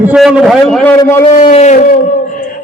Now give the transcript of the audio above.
ভীষণ ভয়ঙ্কর মলম।